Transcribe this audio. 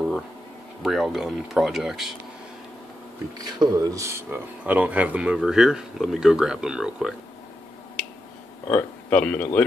Railgun projects because I don't have them over here. Let me go grab them real quick. Alright, about a minute later.